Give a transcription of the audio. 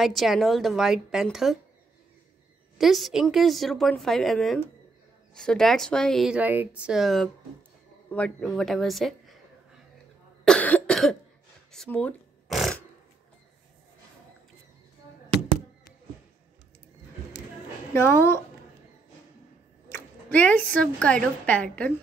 My channel, The White Panther. This ink is 0.5 mm, so that's why he writes whatever say smooth. Now there's some kind of pattern.